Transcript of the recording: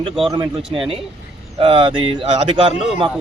గవర్నమెంట్లు వచ్చినాయని అది అధికారులు మాకు.